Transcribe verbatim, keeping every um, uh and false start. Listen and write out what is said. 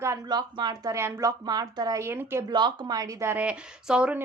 Unblock ಮಾಡ್ತಾರೆ, unblock ಮಾಡ್ತಾರ, ಏನಕ್ಕೆ ಬ್ಲಾಕ್ ಮಾಡಿದ್ದಾರೆ, ಸೊ ಅವರು.